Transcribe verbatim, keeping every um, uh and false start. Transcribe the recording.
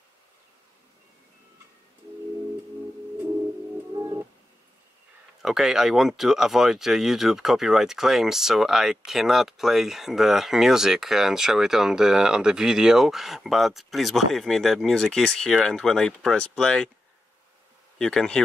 Okay, I want to avoid the YouTube copyright claims, so I cannot play the music and show it on the on the video, but please believe me that music is here, and when I press play, you can hear.